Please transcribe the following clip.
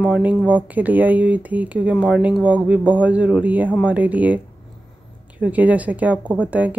Morning walk के लिए आई हुई थी, क्योंकि मॉर्निंग वॉक भी बहुत ज़रूरी है हमारे लिए, क्योंकि जैसे कि आपको पता है कि।